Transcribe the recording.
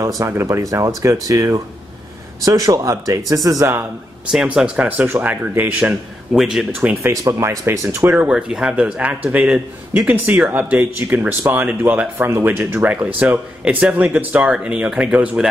Let's not go to Buddies now. Let's go to social updates. This is Samsung's kind of social aggregation widget between Facebook, MySpace, and Twitter, where if you have those activated, you can see your updates, you can respond and do all that from the widget directly. So it's definitely a good start, and kind of goes with